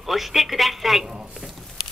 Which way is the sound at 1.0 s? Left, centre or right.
Centre.